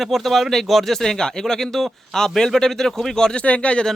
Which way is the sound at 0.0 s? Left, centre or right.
Centre.